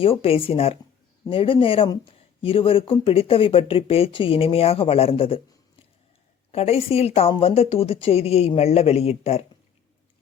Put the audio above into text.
பேசினார். நெடுநேரம் இருவருக்கும் பிடித்தவை பற்றி பேச்சு இனிமையாக வளர்ந்தது. கடைசியில் தாம் வந்த தூதுச் செய்தியை மெல்ல வெளியிட்டார்.